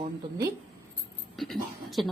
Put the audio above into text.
బాగుంటుంది. చిన్న.